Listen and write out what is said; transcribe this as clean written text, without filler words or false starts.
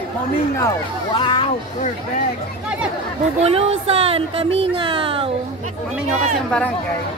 Mamingaw. Wow, perfect. Bubulusan, Kamingaw. Mamingaw kasi ang barangay.